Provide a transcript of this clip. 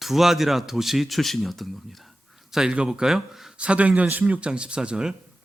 두아디라 도시 출신이었던 겁니다. 자, 읽어볼까요? 사도행전 16장 14절.